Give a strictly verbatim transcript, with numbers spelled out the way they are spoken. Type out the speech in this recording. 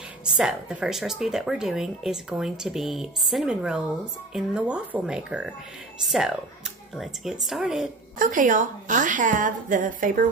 So the first recipe that we're doing is going to be cinnamon rolls in the waffle maker. So let's get started. Okay, y'all, I have the Faber.